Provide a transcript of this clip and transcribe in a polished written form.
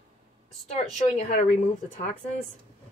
Start showing you how to remove the toxins.